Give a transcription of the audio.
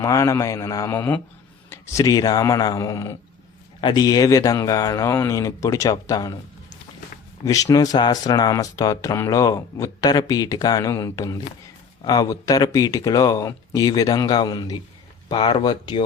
సమానమైన నామము శ్రీరామనామము. అది ఏ విధంగానో నేను ఇప్పుడు చెప్తాను. విష్ణు సహస్రనామ స్తోత్రంలో ఉత్తర పీఠిక అని ఉంటుంది. ఆ ఉత్తర పీఠికలో ఈ విధంగా ఉంది. పార్వత్యో.